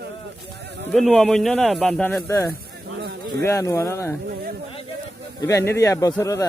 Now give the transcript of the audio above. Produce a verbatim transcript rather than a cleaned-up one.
ইবে নোয়া মন্য না বান্ধানেতে ইবে নোয়া না না ইবে এনে দিয়ে এক বছর।